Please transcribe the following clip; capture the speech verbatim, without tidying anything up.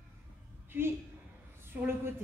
Puis sur le côté.